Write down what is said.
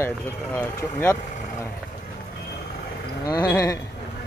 Được chuộng nhất. Đấy.